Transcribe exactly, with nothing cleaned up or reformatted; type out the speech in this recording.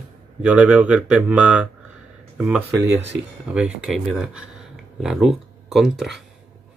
Yo le veo que el pez más, es más feliz así. A ver, es que ahí me da la luz contra.